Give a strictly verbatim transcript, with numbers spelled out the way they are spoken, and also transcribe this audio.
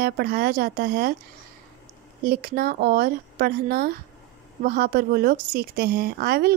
पढ़ाया जाता है। लिखना और पढ़ना वहाँ पर वो लोग सीखते हैं। I will.